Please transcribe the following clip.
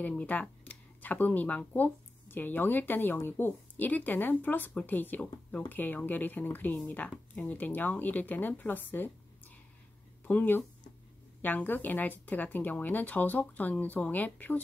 됩니다. 잡음이 많고 이제 0일 때는 0이고 1일 때는 플러스 voltage로 이렇게 연결이 되는 그림입니다. 0일 땐 0, 1일 때는 플러스. 복류, 양극 NRZ 같은 경우에는 저속 전송의 표준.